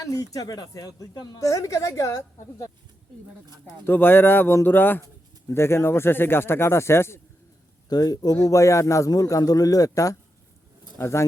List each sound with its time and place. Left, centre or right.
0.0 s a woman's voice: left
3.4 s speech: right
3.8 s a man's voice: left
7.9 s a woman's voice: left
10.9 s speech: left